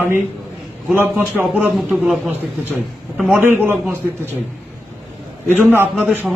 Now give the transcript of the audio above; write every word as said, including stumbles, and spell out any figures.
আমি গোলাপগঞ্জকে অপরাধমুক্ত গোলাপগঞ্জ দেখতে চাই, একটা মডেল গোলাপগঞ্জ দেখতে চাই। এজন্য আপনাদের।